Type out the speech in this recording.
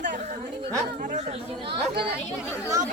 ഏ?